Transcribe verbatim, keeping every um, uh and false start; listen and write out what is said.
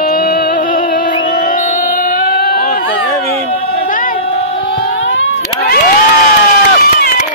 Forte, Kevin!